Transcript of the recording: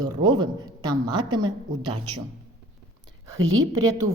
Здоровим та матиме удачу. Хліб рятував.